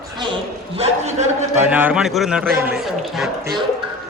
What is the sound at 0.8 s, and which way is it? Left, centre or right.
Speech, right.